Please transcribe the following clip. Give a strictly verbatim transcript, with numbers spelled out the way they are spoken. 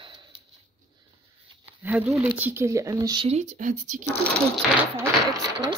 هادو les tickets اللي أنا شريت، هاد ال ticket كيتباع في AliExpress.